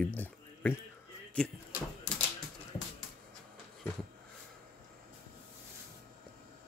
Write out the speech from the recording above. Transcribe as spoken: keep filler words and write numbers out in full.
Ready? Get it.